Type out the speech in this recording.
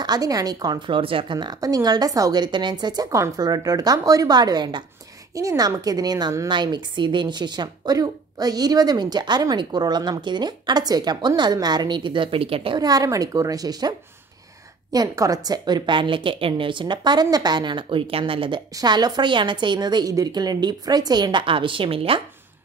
അതിനാണ് ഈ കോൺഫ്ലോർ ചേർക്കുന്നത്. അപ്പം നിങ്ങളുടെ സൗകര്യത്തിനനുസരിച്ച് കോൺഫ്ലോർ ഇട്ട് കൊടുക്കാം, ഒരുപാട് വേണ്ട. ഇനി നമുക്കിതിനെ നന്നായി മിക്സ് ചെയ്തതിന് ശേഷം ഒരു 20 മിനിറ്റ് അരമണിക്കൂറോളം നമുക്കിതിനെ അടച്ചു വയ്ക്കാം. ഒന്ന് അത് മാരിനേറ്റ് ചെയ്ത് പിടിക്കട്ടെ. ഒരു അരമണിക്കൂറിന് ശേഷം ഞാൻ കുറച്ച് ഒരു പാനിലേക്ക് എണ്ണ ഒഴിച്ചിട്ടുണ്ട്. പരന്ന പാനാണ് ഒഴിക്കാൻ നല്ലത്. ഷാലോ ഫ്രൈ ആണ് ചെയ്യുന്നത്, ഇതൊരിക്കലും ഡീപ്പ് ഫ്രൈ ചെയ്യേണ്ട ആവശ്യമില്ല.